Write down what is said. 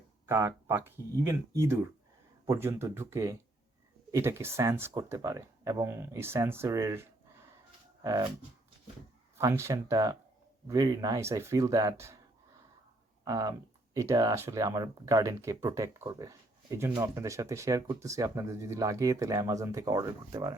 কাক, পাখি, ইভেন ইঁদুর পর্যন্ত ঢুকে এটাকে সেন্স করতে পারে এবং এই সেন্সরের ফাংশনটা very nice. I feel that এটা আসলে আমার গার্ডেনকে প্রোটেক্ট করবে। এই জন্য আপনাদের সাথে শেয়ার করতেছি। আপনাদের যদি লাগে তাহলে অ্যামাজন থেকে অর্ডার করতে পারেন।